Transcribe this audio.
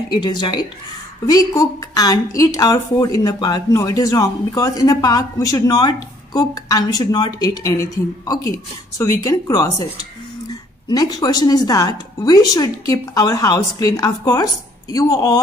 It is right. We cook and eat our food in the park. No, it is wrong, because in the park we should not cook and we should not eat anything. Okay, so we can cross it. Next question is that we should keep our house clean. Of course, you all